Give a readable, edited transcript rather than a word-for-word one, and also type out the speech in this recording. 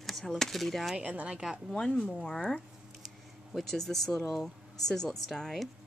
This Hello Kitty die. And then I got one more, which is this little Sizzlits die.